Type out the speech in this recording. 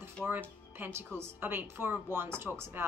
The Four of Pentacles, I mean, Four of Wands talks about